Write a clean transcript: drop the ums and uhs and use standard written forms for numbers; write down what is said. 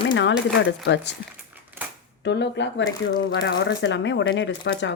நாளைக்கு தான் டிஸ்பேச். 12 ஓ கிளாக் வரைக்கும் வர ஆர்டர்ஸ் எல்லாமே உடனே டிஸ்பேச் ஆகும்.